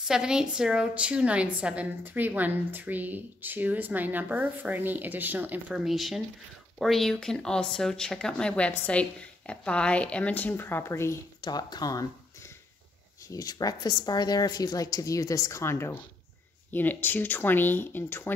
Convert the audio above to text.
780-297-3132 is my number for any additional information, or you can also check out my website at buyedmontonproperty.com. Huge breakfast bar there if you'd like to view this condo. Unit 220 in